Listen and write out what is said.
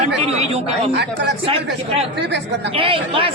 Continue એ જ હું કહેવા 8 કલાક સાહેબ, થ્રી ફેઝ કરી નાખો. એ બસ.